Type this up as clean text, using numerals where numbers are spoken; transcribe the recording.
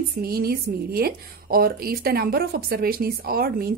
Mean is median, or if the number of observation is odd, mean.